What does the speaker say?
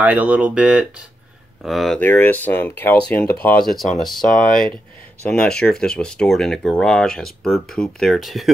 A little bit. There is some calcium deposits on the side. So I'm not sure if this was stored in a garage. Has bird poop there too.